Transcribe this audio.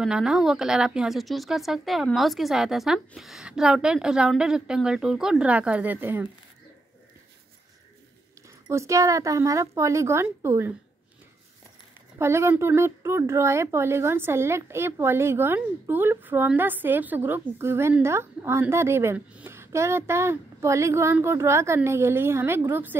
बनाना हो वो कलर आप यहाँ से चूज़ कर सकते हैं। माउस की सहायता से हम rounded rectangle tool को ड्रा कर देते हैं। उसके बाद आता है हमारा polygon tool. Polygon tool में to draw a polygon select a polygon tool from the shapes group given the on the ribbon. क्या कहता है, पॉलीगॉन को ड्रॉ करने के लिए हमें ग्रुप से।